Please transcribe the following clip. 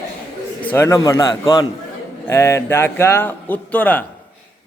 6 নম্বর না কোন? ঢাকা উত্তরা।